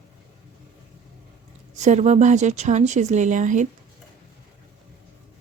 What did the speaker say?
सर्व भाज्या छान शिजलेल्या आहेत.